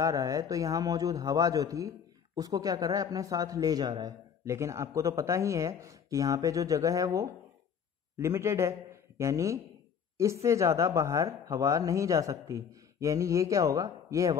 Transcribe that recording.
रहा है तो यहाँ मौजूद हवा जो थी उसको क्या कर रहा है, अपने साथ ले जा रहा है। लेकिन आपको तो पता ही है कि यहाँ पे जो जगह है वो लिमिटेड है, यानी इससे ज़्यादा बाहर हवा नहीं जा सकती। यानी ये क्या होगा, ये।